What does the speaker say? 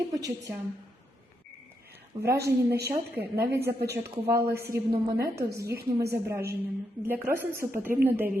Почуттям. Вражені нащадки навіть започаткували срібну монету з їхніми зображеннями. Для кросенсу потрібно 9.